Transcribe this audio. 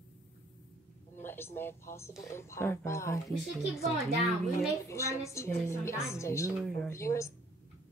Is made possible in part by We should keep going down. We may run into some diamonds. Viewers.